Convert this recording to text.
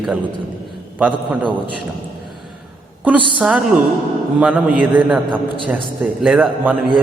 కలుగుతుంది. 11వ వచనం. కొన్నిసార్లు మనం ఏదైనా తప్పు చేస్తే లేదా మనం ఏ